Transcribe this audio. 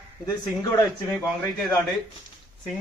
ഇത് സിങ്ക് ഇവിടെ വെച്ചിട്ട് കോൺക്രീറ്റ് ചെയ്താണ്ട്.